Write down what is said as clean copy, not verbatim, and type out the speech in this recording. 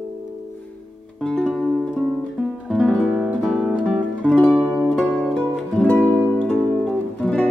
(no speech)